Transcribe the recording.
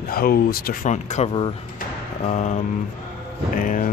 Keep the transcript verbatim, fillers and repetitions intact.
Hose to front cover, um, and.